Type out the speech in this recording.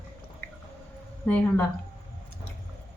ദേ കണ്ടോ.